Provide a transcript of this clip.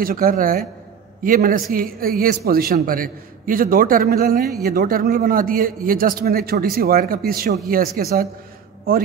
जो कर रहा है ये मैंने इसकी ये इस पोजीशन पर है। ये जो दो टर्मिनल हैं ये दो टर्मिनल बना दिए, ये जस्ट मैंने एक छोटी सी वायर का पीस शो किया है इसके साथ, और।